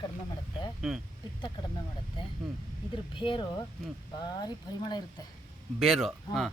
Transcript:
ಕಡಿಮೆ ಮಾಡುತ್ತೆ, ಪಿತ್ತ ಕಡಿಮೆ ಮಾಡುತ್ತೆ. ಇದ್ರ ಬೇರು ಭಾರಿ ಪರಿಮಳ ಇರುತ್ತೆ. ಬೇರು.